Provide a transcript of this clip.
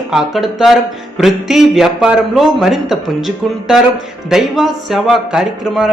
ఆకడతారు. వృత్తి వ్యాపారంలో మరింత పుంజుకుంటారు. దైవ సేవా కార్యక్రమాల.